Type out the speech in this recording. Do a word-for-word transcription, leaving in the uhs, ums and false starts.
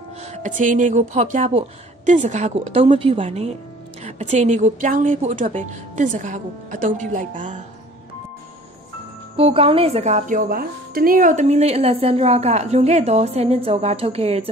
အခြေအနေကိုဖော်ပြဖို့သင့်စကားကိုအသုံးမပြုပါနဲ့။အခြေအနေကိုပြောင်းလဲဖို့အတွက်ပဲသင့်စကားကိုအသုံးပြုလိုက်ပါ။ပိုကောင်းတဲ့စကားပြောပါ။တနေ့တော့သမီးလေးအလက်ဇန္ဒြာကလွန်ခဲ့သောဆယ်နှစ်ကျော်ကထုတ်ခဲ့တဲ့။